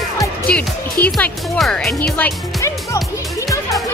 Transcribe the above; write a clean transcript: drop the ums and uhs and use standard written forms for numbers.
Dude, he's like 4 and he's like... And bro, he knows how to play.